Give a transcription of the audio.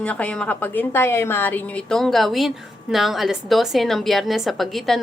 Na kayo makapaghintay ay maaari nyo itong gawin ng alas 12 ng Biyernes sa pagitan.